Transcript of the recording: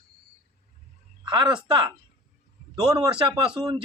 हा रस्ता 2 वर्षापासून.